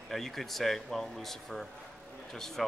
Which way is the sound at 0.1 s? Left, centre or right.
Centre.